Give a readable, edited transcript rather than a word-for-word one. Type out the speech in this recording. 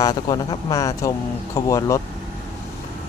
ทุกคนนะครับมาชมขบวนรถ